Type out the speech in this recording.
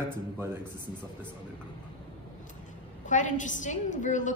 Threatened by the existence of this other group. Quite interesting. We're